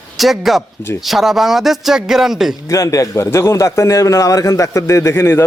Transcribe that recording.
Check gap, জি। সারা Bangladesh check guarantee. Guarantee একবার, যে কোনো ডাক্তার নিয়ে আসবেন, আর আমার এখানে ডাক্তার দিয়ে দেখে নিয়ে যাবে।